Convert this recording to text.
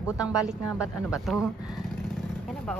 Butang balik nga ba, ano ba to? Kana ba?